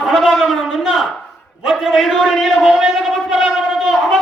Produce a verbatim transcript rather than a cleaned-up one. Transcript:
బలభాగమునందున్న వజ్ర వైడూరి నీల గోమేదక పుష్పరాగములతో.